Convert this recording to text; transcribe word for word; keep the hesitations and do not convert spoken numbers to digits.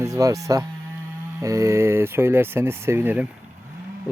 Varsa e, söylerseniz sevinirim.